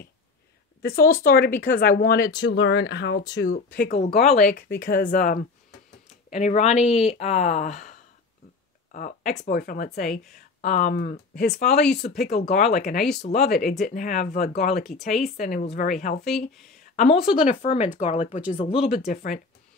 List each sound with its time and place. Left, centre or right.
0.8 s speech: left
8.9 s speech: left
14.8 s speech: centre
15.3 s speech: left
16.3 s speech: centre
16.8 s speech: left